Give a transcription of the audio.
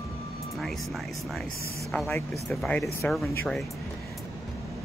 Nice, nice, nice. I like this divided serving tray.